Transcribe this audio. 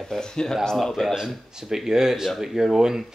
about that other person. It's about you. It's about your own.